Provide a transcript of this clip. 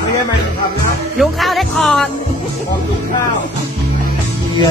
ไม่ใช่ไม้ทองคำนะ ยุ้งข้าวเรคคอร์ด ของยุ้งข้าว